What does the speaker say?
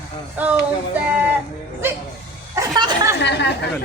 3 4။